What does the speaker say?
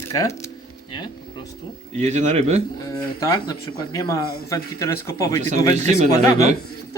Nie? Po prostu. I jedzie na ryby? Tak, na przykład nie ma wędki teleskopowej, tylko wędkę Czasami jeździmy na składaną. ryby.